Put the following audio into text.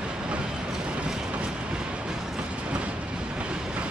(no speech)